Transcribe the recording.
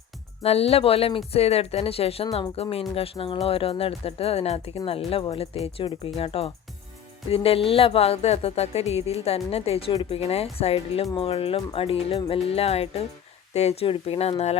നല്ല പോലെ മിക്സ് ചെയ്തെടുത്തതിന് ശേഷം നമുക്ക് മീൻ കഷ്ണങ്ങൾ ഓരോന്നെടുത്തിട്ട് അതിനകത്തേക്ക് നല്ല പോലെ തേച്ച് പിടിപ്പിക്കാം കേട്ടോ. ഇതിന്റെ എല്ലാ ഭാഗത്തും എത്തത്തക്ക രീതിയിൽ തന്നെ തേച്ച് പിടിപ്പിക്കണേ. സൈഡിലും മുകളിലും അടിയിലും എല്ലാം ആയിട്ട് തേച്ച് പിടിപ്പിക്കണം. എന്നാലാണ്.